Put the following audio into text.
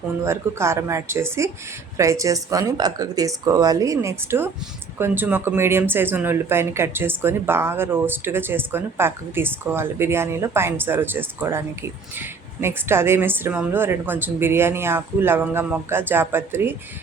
Spoon వరకు కారం add చేసి ఫ్రై చేసుకొని పక్కకు తీసుకోవాలి. నెక్స్ట్ కొంచెం ఒక మీడియం సైజు ఉన్న ఉల్లిపాయని కట్ చేసుకొని బాగా రోస్ట్గా చేసుకొని పక్కకు తీసుకోవాలి, బిర్యానీలో పైన సర్వ్ చేసుకోవడానికి. నెక్స్ట్ అదే మిశ్రమంలో కొంచెం బిర్యానీ ఆకు, లవంగ మొగ్గ, జాపత్రి.